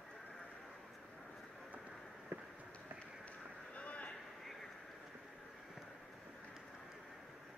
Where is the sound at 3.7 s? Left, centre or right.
Left.